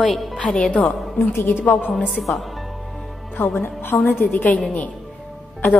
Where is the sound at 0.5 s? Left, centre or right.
Left.